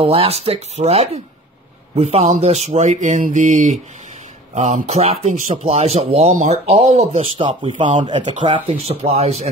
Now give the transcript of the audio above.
Elastic thread. We found this right in the crafting supplies at Walmart. All of this stuff we found at the crafting supplies.